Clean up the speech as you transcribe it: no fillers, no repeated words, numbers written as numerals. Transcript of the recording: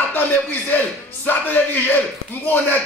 Satan meprize l, Satan neglije l. M konnen.